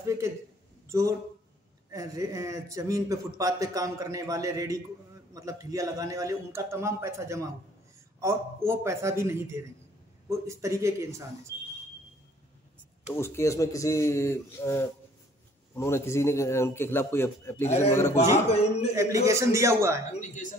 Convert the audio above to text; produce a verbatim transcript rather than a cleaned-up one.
के जो ज़मीन पे फुटपाथ पे काम करने वाले, रेडी मतलब ठिलिया लगाने वाले, उनका तमाम पैसा जमा हुआ और वो पैसा भी नहीं दे रहे हैं। वो इस तरीके के इंसान हैं। तो उस केस में किसी उन्होंने किसी ने उनके खिलाफ कोई एप्लीकेशन वगैरह कुछ एप्लीकेशन दिया हुआ है।